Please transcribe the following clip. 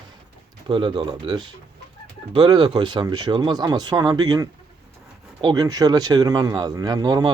Böyle de olabilir. Böyle de koysan bir şey olmaz ama sonra bir gün o gün şöyle çevirmen lazım. Yani normal.